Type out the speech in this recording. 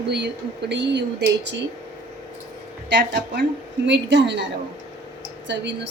उकडी येऊ द्यायची. त्यात आपण मीठ घालणार आहोत चवीनुसार.